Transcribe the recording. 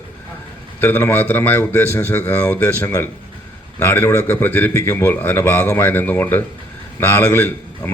ഇത്തരത്തിലുള്ള മഹത്തരമായ ഉദ്ദേശങ്ങൾ നാടിലൂടെയൊക്കെ പ്രചരിപ്പിക്കുമ്പോൾ അതിന്റെ ഭാഗമായി നിന്നുകൊണ്ട് നാളുകളിൽ.